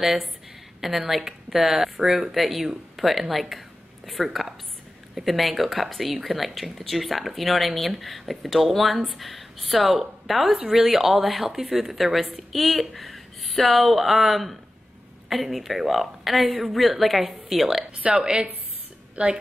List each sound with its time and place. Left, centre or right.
0.0 s speech: centre
4.3 s a sound: centre
5.1 s speech: centre
18.1 s a woman's voice: centre
19.2 s a woman's voice: right